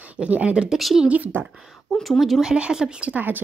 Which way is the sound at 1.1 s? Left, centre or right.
Right.